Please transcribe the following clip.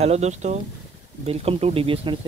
Hello दोस्तों, welcome to DBS nursery.